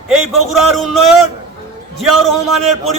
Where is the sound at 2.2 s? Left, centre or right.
Centre.